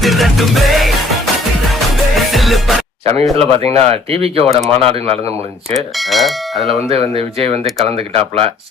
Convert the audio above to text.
சமீபத்தில் பார்த்தீங்கன்னா டிவிகேவோட மாநாடு நடந்து முடிஞ்சுச்சு. அதில் வந்து வந்து விஜய் வந்து கலந்துக்கிட்டாப்புல.